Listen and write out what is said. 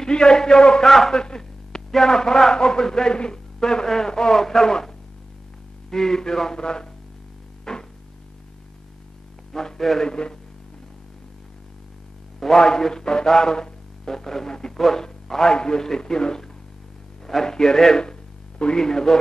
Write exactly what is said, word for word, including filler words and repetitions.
Θυσία και ολοκαύτωσης και αναφορά, όπως λέγει το, ε, ο ψαλμός. Τι υπηρόν πράγμα μας έλεγε ο Άγιος Πατάρος, ο πραγματικός Άγιος εκείνος αρχιερεύς που είναι εδώ.